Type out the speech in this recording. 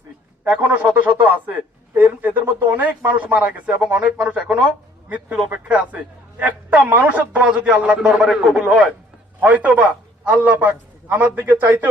এখনো শত শত আছে। এদের মধ্যে অনেক মানুষ মারা গেছে এবং অনেক মানুষ এখনো মৃত্যুর অপেক্ষায় আছে। একটা মানুষের দোয়া যদি আল্লাহর দরবারে কবুল হয়, হয়তোবা আল্লাহ পাক আমার দিকে চাইতে।